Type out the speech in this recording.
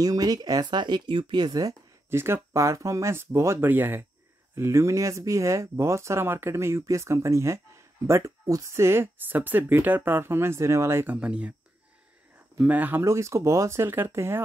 Numeric ऐसा एक UPS है जिसका परफॉर्मेंस बहुत बढ़िया है। ल्यूमिनस भी है, बहुत सारा मार्केट में यूपीएस कंपनी है, बट उससे सबसे बेटर परफॉर्मेंस देने वाला ये कंपनी है। हम लोग इसको बहुत सेल करते हैं।